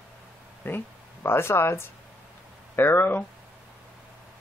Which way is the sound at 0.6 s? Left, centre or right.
Left.